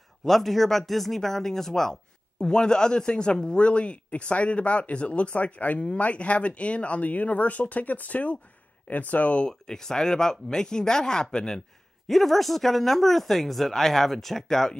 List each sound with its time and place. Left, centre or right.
0.2 s speech: centre; by 9.5 s left
9.5 s speech: centre
12.1 s speech: centre